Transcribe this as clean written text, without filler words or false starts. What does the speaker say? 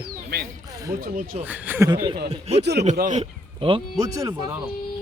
멋져 멋져. 멋져를 뭐라노? 어? 멋져를 뭐라노?